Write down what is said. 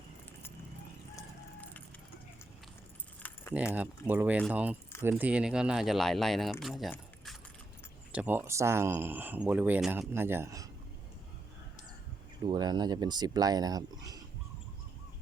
เนี่ยครับบริเวณท้องพื้นที่นี้ก็น่าจะหลายไร่นะครับ น่าจะ เฉพาะสร้างบริเวณนะครับ น่าจะ ดูแล้วน่าจะเป็น10ไร่นะครับ